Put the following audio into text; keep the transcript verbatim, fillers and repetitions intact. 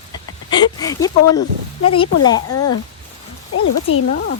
ญี่ปุ่น น่าจะญี่ปุ่นแหละ เออ เอ๊ะหรือว่าจีนเนาะ